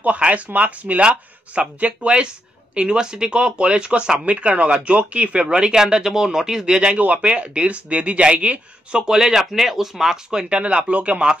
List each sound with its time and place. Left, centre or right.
0.0 s speech: right
7.0 s speech: right
9.0 s speech: centre
10.5 s speech: right